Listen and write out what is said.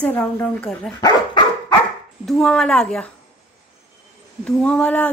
Round round कर रहा है। धुआं वाला आ गया, धुआं वाला।